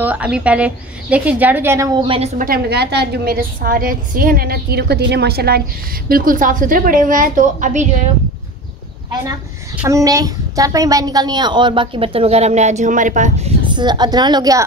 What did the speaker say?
तो अभी पहले देखिए झाड़ू जो है ना वो मैंने सुबह टाइम लगाया था, जो मेरे सारे सीहन है ना तीनों को तीनों माशाल्लाह बिल्कुल साफ़ सुथरे पड़े हुए हैं। तो अभी जो है ना हमने चारपाई बाहर निकालनी है और बाकी बर्तन वगैरह हमने आज हमारे पास अदना हो गया।